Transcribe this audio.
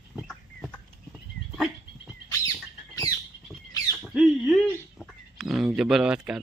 જબર અવાજ.